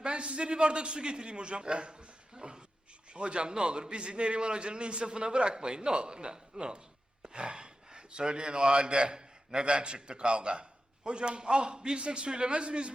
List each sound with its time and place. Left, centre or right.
0.0 s a man's voice: right